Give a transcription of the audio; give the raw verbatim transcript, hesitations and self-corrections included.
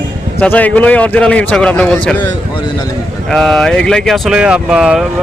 চাচা, এগুলোই অরিজিনাল হিমসাগর আপনি বলছেন? অরিজিনাল। আহ, এগুলাই কি আসলে আহ,